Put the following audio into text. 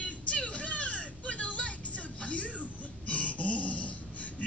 Too good for the likes of you. Oh.